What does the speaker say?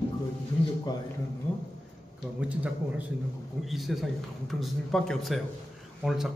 그 능력과 이런 그 멋진 작품을 할 수 있는 이 세상에 공평 선생님밖에 없어요. 오늘 작품.